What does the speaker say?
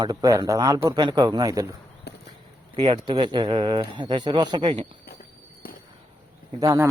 അടുപ്പ് വരണ്ട. 40 റുപ്യേന്റെ കവുങ്ങ ഇതല്ലോ. ഇപ്പം ഈ അടുത്ത് ഏകദേശം ഒരു വർഷം കഴിഞ്ഞു. ഇതാണ്.